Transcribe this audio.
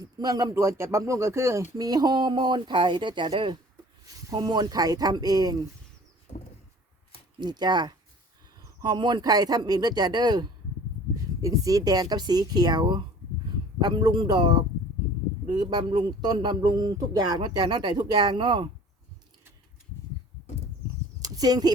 เมืองลำดวนจะบำรุงก็คือ มีฮอร์โมนไข่ด้วยจ้ะเด้อ ฮอร์โมนไข่ทำเอง นี่จ้า ฮอร์โมนไข่ทำเองด้วยจ้ะเด้อ เป็นสีแดงกับสีเขียว บำรุงดอก หรือบำรุงต้นบำรุงทุกอย่างเนาะจ้ะเนาะได้ทุกอย่างเนาะ สิ่งที่